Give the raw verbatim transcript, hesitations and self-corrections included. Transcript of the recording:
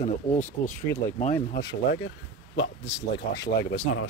On an old school street like mine in Hochelaga. Well, this is like Hochelaga, but it's not.